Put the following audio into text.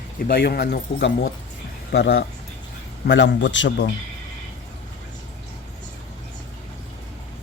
Iba yung ano ko gamot para malambot siya ba.